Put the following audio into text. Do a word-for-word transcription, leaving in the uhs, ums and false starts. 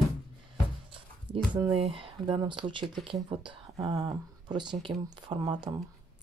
Изданы в данном случае таким вот а, простеньким форматом.